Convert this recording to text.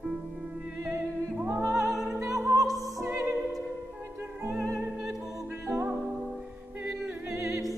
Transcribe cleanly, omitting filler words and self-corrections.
Hun var det og sitt, bedrøvet og glad. Hun.